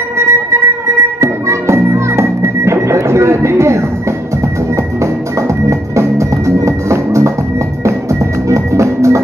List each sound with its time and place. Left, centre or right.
0.2 s music: right
5.7 s music: right